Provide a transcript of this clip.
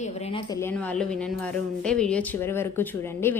ఎవరైనా తెలియని వాళ్ళు, వినని వారు ఉంటే వీడియో చివరి వరకు చూడండి.